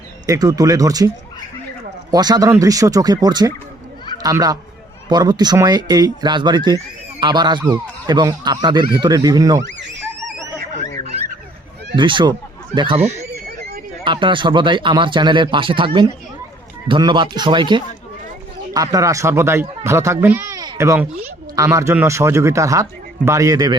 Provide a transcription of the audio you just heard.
একটু তুলে ধরছি। অসাধারণ দৃশ্য চোখে পড়ছে। আমরা পরবর্তী সময়ে এই রাজবাড়িতে আবার আসব এবং আপনাদের ভেতরের বিভিন্ন দৃশ্য দেখাবো। আপনারা সর্বদাই আমার চ্যানেলের পাশে থাকবেন। ধন্যবাদ সবাইকে। আপনারা সর্বদাই ভালো থাকবেন এবং আমার জন্য সহযোগিতার হাত বাড়িয়ে দেবেন।